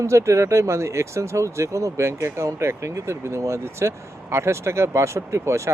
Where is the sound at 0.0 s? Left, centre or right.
Right.